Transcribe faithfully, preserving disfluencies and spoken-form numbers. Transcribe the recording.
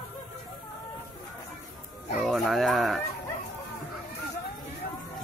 Oh, nanya.